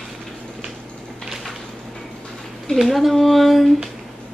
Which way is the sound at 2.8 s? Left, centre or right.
Centre.